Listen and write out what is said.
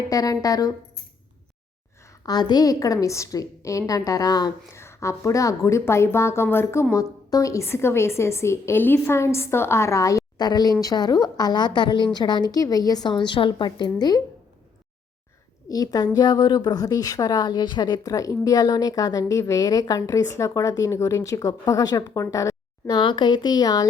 పెట్టారంటారు? అదే ఇక్కడ మిస్టరీ. ఏంటంటారా? అప్పుడు ఆ గుడి పైభాగం వరకు మొత్తం ఇసుక వేసేసి ఎలిఫెంట్స్తో ఆ రాయి తరలించారు. అలా తరలించడానికి 1000 సంవత్సరాలు పట్టింది. ఈ తంజావూరు బృహదీశ్వర ఆలయ చరిత్ర ఇండియాలోనే కాదండి, వేరే కంట్రీస్లో కూడా దీని గురించి గొప్పగా చెప్పుకుంటారు. నాకైతే ఈ ఆలయం.